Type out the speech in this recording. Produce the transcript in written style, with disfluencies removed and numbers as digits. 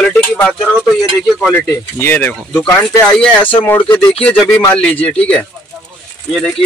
Quality की बात करो तो ये देखिए क्वालिटी, ये देखो दुकान पे आइए, ऐसे मोड़ के देखिए जब भी माल लीजिए, ठीक है। ये देखिए।